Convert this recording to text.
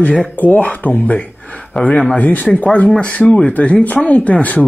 Recortam bem, tá vendo? A gente tem quase uma silhueta. A gente só não tem a silhueta.